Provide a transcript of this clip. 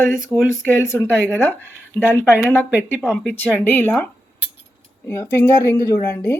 అది school scales ఉంటాయి కదా, దానిపైన నాకు పెట్టి పంపించండి. ఇలా ఫింగర్ రింగ్ చూడండి.